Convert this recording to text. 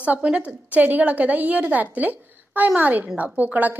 റോസാപ്പൂവിന്റെ ചെടികളൊക്കെ ഇതാ ഈ ഒരു തരത്തിൽ ആയി മാറിയിട്ടുണ്ടാവും. പൂക്കളൊക്കെ.